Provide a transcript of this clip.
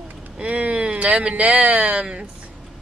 M&M's.